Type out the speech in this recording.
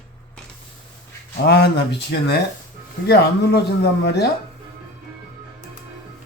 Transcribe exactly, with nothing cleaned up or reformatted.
아, 나 미치겠네. 그게 안 눌러진단 말이야?